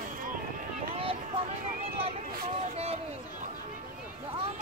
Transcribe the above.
Yes, come in the middle a little more, baby. You're